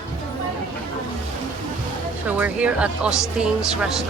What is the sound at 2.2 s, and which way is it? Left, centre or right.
Speech, centre.